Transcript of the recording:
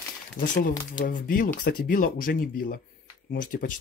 Зашел в Биллу. Кстати, Билла уже не Билла. Можете почитать.